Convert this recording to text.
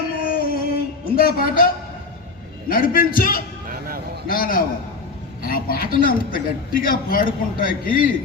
ఉందా పాట? నడిపించు నానావ. ఆ పాటను అంత గట్టిగా పాడుకుంటాకి.